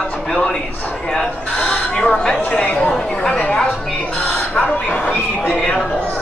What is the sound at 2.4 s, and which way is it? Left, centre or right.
Speech, left.